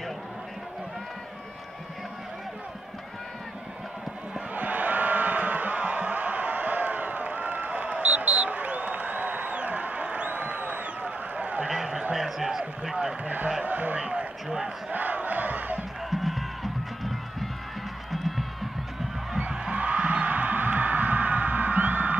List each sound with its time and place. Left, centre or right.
4.3 s crowd: right
11.7 s a sound: centre
12.9 s a sound: right
14.9 s battle cry: right
16.1 s music: centre
18.1 s crowd: centre
19.5 s music: right